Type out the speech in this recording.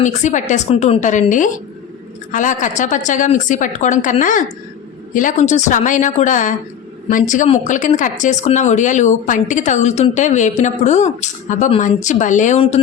Mixie పట్టేసుకుంటూ ఉంటారండి. అలా కచ్చాపచ్చాగా mixie పట్టుకోవడం కన్నా ఇలా కొంచెం శ్రమ అయినా కూడా మంచిగా ముక్కల కింద కట్ చేసుకున్న వడియాలు పంటికి తగులుతుంటే వేపినప్పుడు అబ్బా మంచి భలే ఉంటుంది.